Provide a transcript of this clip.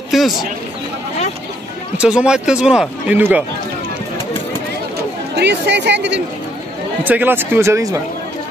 Aytdingiz? Necha so'm aytdingiz buna induga? 180 dedim. Necha kilo chiqdi o'lchadingizmi?